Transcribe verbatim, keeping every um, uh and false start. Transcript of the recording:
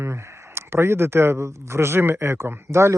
Проїдете в режимі еко. Далі.